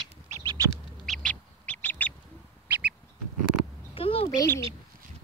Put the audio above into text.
Good little baby.